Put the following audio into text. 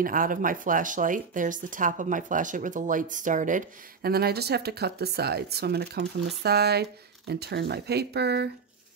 Out of my flashlight. There's the top of my flashlight where the light started. And then I just have to cut the sides. So I'm going to come from the side and turn my paper.